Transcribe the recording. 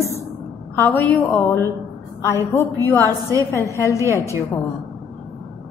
How are you all? I hope you are safe and healthy at your home.